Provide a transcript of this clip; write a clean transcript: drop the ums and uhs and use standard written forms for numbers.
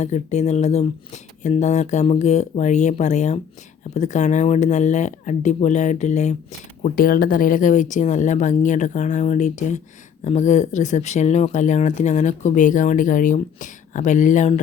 കിട്ടിയെന്നുള്ളതും എന്താണെന്നൊക്കെ നമുക്ക് വഴിയെ പറയാം. അപ്പോൾ ഇത് കാണാൻ വേണ്ടി നല്ല അടിപൊളിയായിട്ടില്ലേ, കുട്ടികളുടെ തലയിലൊക്കെ വെച്ച് നല്ല ഭംഗിയായിട്ട് കാണാൻ വേണ്ടിയിട്ട് നമുക്ക് റിസപ്ഷനിലോ കല്യാണത്തിനോ അങ്ങനെയൊക്കെ ഉപയോഗിക്കാൻ വേണ്ടി കഴിയും. അപ്പോൾ എല്ലാം.